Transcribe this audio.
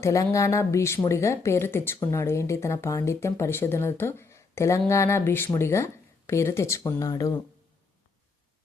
తెలంగాణ భీష్ముడిగా పేరు తెచ్చుకున్నాడు. ఏంటి? తన పాండిత్యం, పరిశోధనలతో తెలంగాణ భీష్ముడిగా పేరు తెచ్చుకున్నాడు.